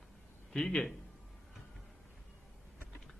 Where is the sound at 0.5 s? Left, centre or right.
Centre.